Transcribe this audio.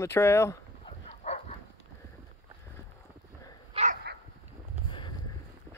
The trail.